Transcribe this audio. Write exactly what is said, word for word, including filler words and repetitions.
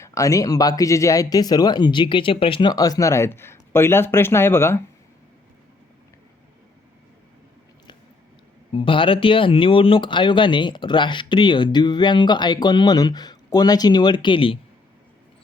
आणि बाकीचे जे आहेत ते सर्व जी केचे प्रश्न असणार आहेत. पहिलाच प्रश्न आहे बघा, भारतीय निवडणूक आयोगाने राष्ट्रीय दिव्यांग आयकॉन म्हणून कोणाची निवड केली?